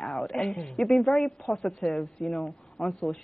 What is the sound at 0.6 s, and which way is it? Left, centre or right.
A woman's voice, left.